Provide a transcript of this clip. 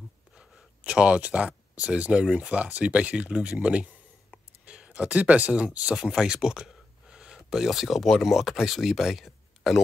charge that, so there's no room for that. So you're basically losing money. I did better selling stuff on Facebook, but you obviously got a wider marketplace with eBay, and